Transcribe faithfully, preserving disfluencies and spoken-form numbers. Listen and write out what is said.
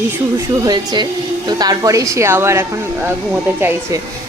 হিসু হুসু হয়েছে, তো তারপরেই সে আবার এখন ঘুমোতে চাইছে।